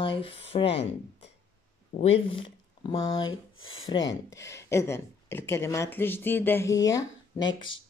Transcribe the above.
Friend, with my friend. إذن الكلمات الجديدة هي next.